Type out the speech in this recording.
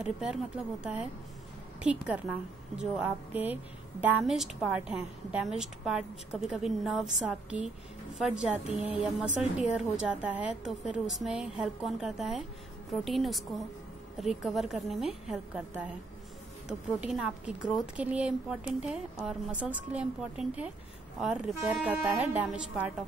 Repair मतलब होता है ठीक करना, जो आपके डैमेज्ड पार्ट हैं। डैमेज्ड पार्ट कभी कभी नर्व्स आपकी फट जाती हैं या मसल टियर हो जाता है, तो फिर उसमें हेल्प कौन करता है? प्रोटीन उसको रिकवर करने में हेल्प करता है। तो प्रोटीन आपकी ग्रोथ के लिए इम्पॉर्टेंट है और मसल्स के लिए इम्पॉर्टेंट है और रिपेयर करता है damage part of.